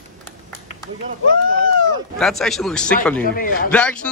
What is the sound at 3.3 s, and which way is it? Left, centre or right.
Speech, left.